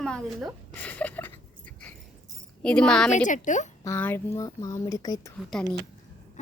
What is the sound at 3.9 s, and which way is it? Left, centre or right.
Speech, centre.